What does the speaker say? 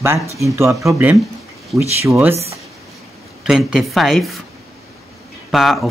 Back into our problem, which was 25 power.